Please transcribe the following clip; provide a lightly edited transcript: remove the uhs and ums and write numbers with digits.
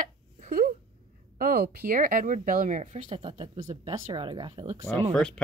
Who? Oh, Pierre-Edouard Bellemare. At first I thought that was a Besser autograph. It looks similar. First